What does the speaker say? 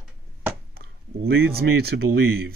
Leads me to believe.